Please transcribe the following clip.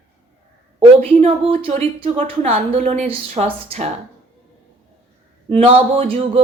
অভিনব চরিত্র গঠন আন্দোলনের স্রষ্টা, নবযুগ।